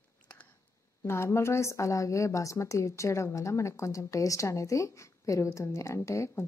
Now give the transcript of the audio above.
Normal rice అలాగే basmati use చేయడం వల్ల మనకు కొంచెం టేస్ట్ అనేది పెరుగుతుంది. అంటే.